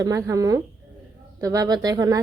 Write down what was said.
মাখামো। তো বাবা তো এখন।